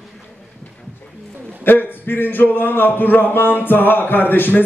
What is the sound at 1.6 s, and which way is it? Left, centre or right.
Speech, left.